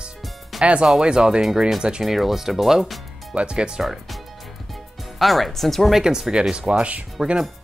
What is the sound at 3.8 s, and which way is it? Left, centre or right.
Music, centre.